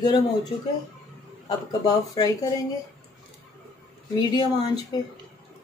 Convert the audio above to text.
गर्म हो चुके हैं, अब कबाब फ्राई करेंगे मीडियम आंच पे।